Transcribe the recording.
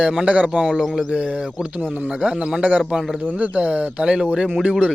மண்டகரப்பான் உள்ளவங்களுக்கு கொடுத்துன்னு வந்தோம்னாக்கா அந்த மண்டகரப்பான்றது வந்து தலையில் ஒரே முடி கூட.